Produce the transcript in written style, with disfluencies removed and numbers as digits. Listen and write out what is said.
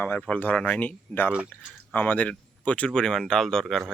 আমের ফল ধরানো হয়নি। ডাল আমাদের প্রচুর পরিমাণ ডাল দরকার হয়।